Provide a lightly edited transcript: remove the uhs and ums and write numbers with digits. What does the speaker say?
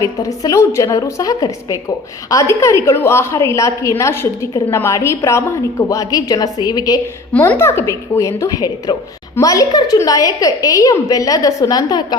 ವಿತರಿಸಲು ಜನರು ಸಹಕರಿಸಬೇಕು. ಅಧಿಕಾರಿಗಳು ಆಹಾರ ಇಲಾಖೆಯನ್ನ ಶುದ್ಧೀಕರಣ ಮಾಡಿ ಪ್ರಾಮಾಣಿಕವಾಗಿ ಜನಸೇವೆಗೆ ಮುಂದಾಗಬೇಕು ಎಂದು ಹೇಳಿದರು. ಮಲ್ಲಿಕಾರ್ಜುನ್ ನಾಯಕ್, ಎಎಂ ಬೆಲ್ಲದ, ಸುನಂದ.